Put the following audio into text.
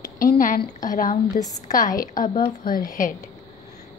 In and around the sky above her head.